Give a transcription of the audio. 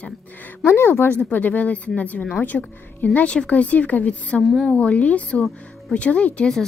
Вони уважно подивилися на дзвіночок і, наче вказівка від самого лісу, почали йти за.